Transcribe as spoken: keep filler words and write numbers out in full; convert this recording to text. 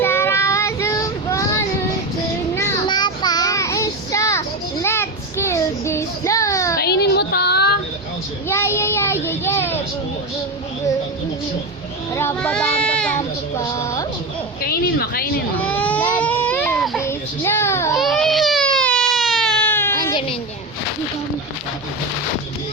Let's kill this love. Kainin mo to. Yeah, yeah, yeah, yeah, yeah. Boom, boom, boom, boom. Rabba-bam-ba-bam-ba-bam. Kainin mo, kainin mo. Let's kill this love. Andyan, andyan.